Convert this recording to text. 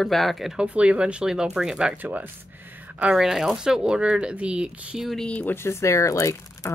Back, and hopefully eventually they'll bring it back to us. All right, I also ordered the Cutie, which is their like